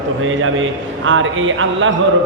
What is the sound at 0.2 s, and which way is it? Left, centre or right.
A man's voice, right.